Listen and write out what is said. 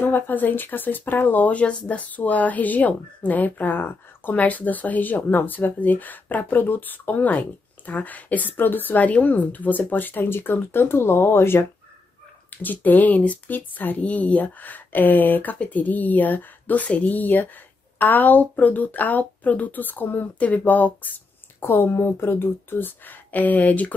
Não vai fazer indicações para lojas da sua região, né? Para comércio da sua região. Não, você vai fazer para produtos online, tá? Esses produtos variam muito. Você pode estar indicando tanto loja de tênis, pizzaria, cafeteria, doceria, ao produtos como TV Box, como produtos de